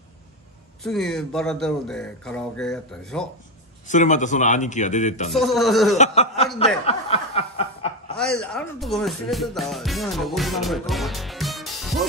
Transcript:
次バラデロでカラオケやったでしょ。それまたその兄貴が出てったんです。そうそうそうそう。あれで、あのとこ知れてた日本で50万ぐらい。